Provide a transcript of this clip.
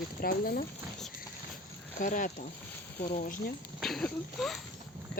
Відправлена. Карета порожня.